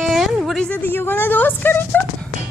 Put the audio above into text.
And what is it that you're gonna do, Oscarito?